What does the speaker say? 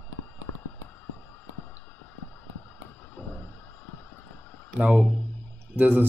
Now this is